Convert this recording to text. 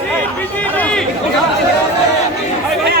BGB.